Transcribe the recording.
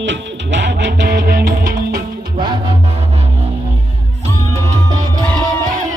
वागतो गणी.